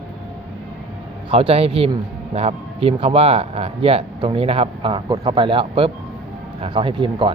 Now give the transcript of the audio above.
เขาจะให้พิมพ์นะครับ พิมพ์คำว่าเยตรงนี้นะครับกดเข้าไปแล้วปุ๊บ เขาให้พิมพ์ก่อน